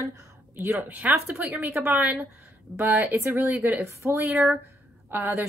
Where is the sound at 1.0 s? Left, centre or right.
Right.